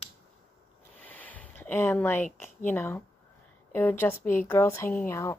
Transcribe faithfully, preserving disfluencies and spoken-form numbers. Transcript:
And, like, you know, it would just be girls hanging out.